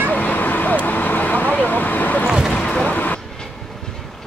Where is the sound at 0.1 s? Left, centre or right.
Left.